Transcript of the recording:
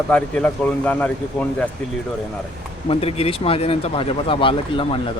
तारखेला कळून जाणार आहे की कोण जास्ती लीडवर येणार आहे. मंत्री गिरीश महाजन यांचा भाजपाचा बालेकिल्ला मानला जातो.